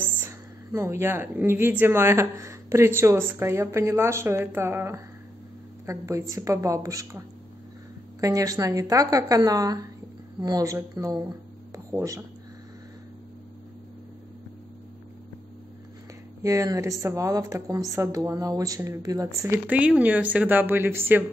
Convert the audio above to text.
Ну, я невидимая прическа. Я поняла, что это как бы типа бабушка. Конечно, не так, как она может, но похоже. Я ее нарисовала в таком саду. Она очень любила цветы. У нее всегда были все.